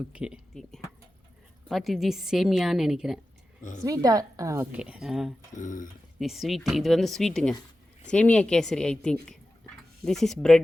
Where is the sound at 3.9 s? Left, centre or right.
Centre.